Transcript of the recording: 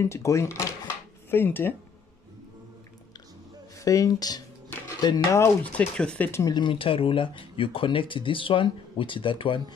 Going up, faint, eh? Faint. Then now you take your 30 millimeter ruler, you connect this one with that one.